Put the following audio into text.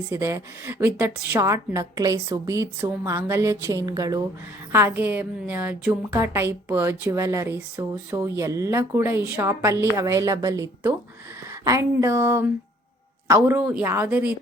ಇದೆ with that short necklace, beads, ಮಾಂಗಲ್ಯ ಚೈನ್ಗಳು, ಹಾಗೆ ಜುಮ್ಕಾ type jewelleries. So ಎಲ್ಲ ಕೂಡ ಈ ಶಾಪಲ್ಲಿ ಅವೈಲಬಲ್ ಇತ್ತು. ಆ್ಯಂಡ್ ಅವರು ಯಾವುದೇ ರೀತಿ.